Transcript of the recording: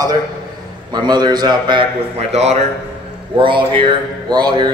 My mother is out back with my daughter. We're all here. We're all here.